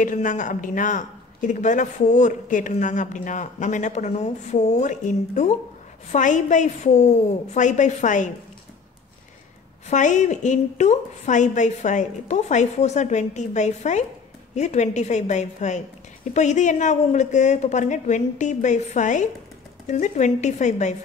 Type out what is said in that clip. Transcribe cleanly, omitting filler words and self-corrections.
கேட்டிருந்தாங்க அப்படின்னா, இதுக்கு பதிலாக 4 கேட்டிருந்தாங்க அப்படின்னா நம்ம என்ன பண்ணணும்? 4 into 5 by 4, 5 by 5, 5 into 5 by 5. இப்போது 5 4 are 20 by 5, இது 25 by 5. இப்போ இது என்ன ஆகும் உங்களுக்கு? இப்போ பாருங்கள், 20 by 5, இது வந்து 25 by 5.